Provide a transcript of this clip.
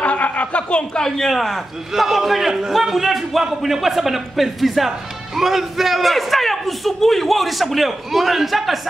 Kakonkanya. Kakonkanya. We bulevi bwako bunakuwa sa banakuperfizaka. Manseba. Isa ya busubuhi, wewe ulisha kulewa. Unaanzaka.